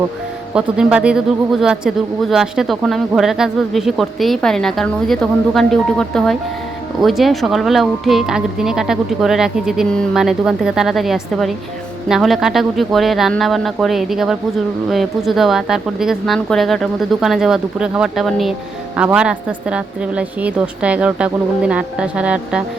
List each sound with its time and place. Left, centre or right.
0.5 s a woman's voice: centre